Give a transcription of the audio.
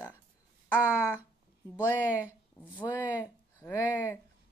А, Б, В, Г.